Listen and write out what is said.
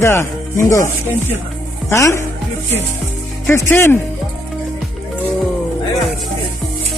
Minggu. Ha? 15. 15? Oh.